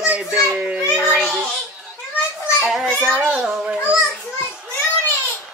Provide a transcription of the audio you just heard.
Me, baby. As always.